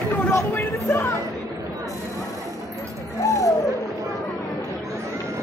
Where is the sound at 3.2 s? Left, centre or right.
Left.